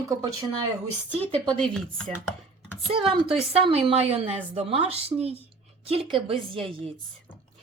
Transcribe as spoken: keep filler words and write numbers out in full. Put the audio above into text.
Починає густіти, подивіться, це вам той самий майонез домашній, тільки без яєць.